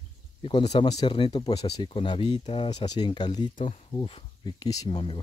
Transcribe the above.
Y cuando está más tiernito, pues así con habitas, así en caldito. Uf, riquísimo, amigos.